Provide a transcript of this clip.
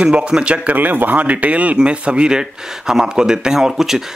Box में check कर लें, वहाँ डिटेल में सभी रेट हम आपको देते हैं। और कुछ